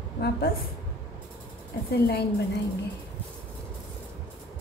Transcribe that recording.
वापस ऐसे लाइन बनाएंगे।